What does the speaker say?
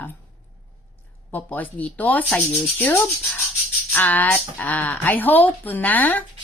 Popost dito sa YouTube. At I hope na